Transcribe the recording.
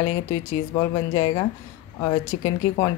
डालेंगे तो ये चीज़ बॉल बन जाएगा। और चिकन की क्वांटिटी।